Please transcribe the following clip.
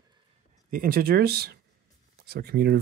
The integers, so commutative